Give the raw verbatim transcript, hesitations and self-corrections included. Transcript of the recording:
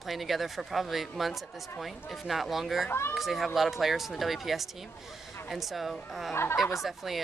Playing together for probably months at this point, if not longer, because they have a lot of players from the W P S team. And so um, it was definitely